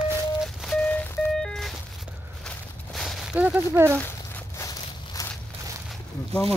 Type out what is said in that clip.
¿Qué sacaste, Pedro? Estamos.